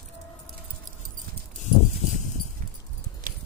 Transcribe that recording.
(no speech)